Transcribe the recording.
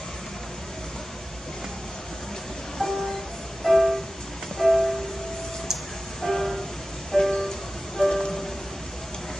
(no speech)